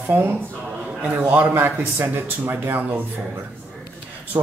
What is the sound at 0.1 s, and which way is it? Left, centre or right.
Speech, right.